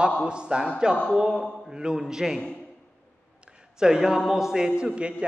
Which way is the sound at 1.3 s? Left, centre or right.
Centre.